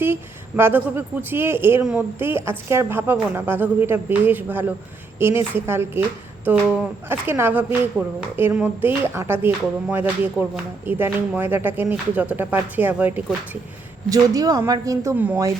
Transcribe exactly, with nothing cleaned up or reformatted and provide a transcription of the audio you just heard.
বাঁধাকপি কুচিয়ে এর মধ্যেই আজকে আর ভাপাবো না, বাঁধাকপিটা বেশ ভালো এনেছে কালকে, তো আজকে না ভাপিয়েই করবো। এর মধ্যেই আটা দিয়ে করবো, ময়দা দিয়ে করবো না। ইদানিং ময়দাটাকে নিয়ে একটু যতটা পারছি অ্যাভয়েডই করছি, যদিও আমার কিন্তু ময়দা।